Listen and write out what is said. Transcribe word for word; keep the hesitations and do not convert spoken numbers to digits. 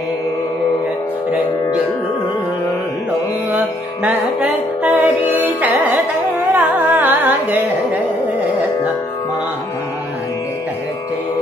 రంజిల్లో నట హరి శతరాగరత్న మాలిక.